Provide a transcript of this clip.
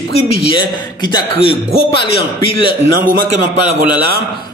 Pri biyè ki ta kreye gwo pale anpil nan moman ke m ap pale avè w la la.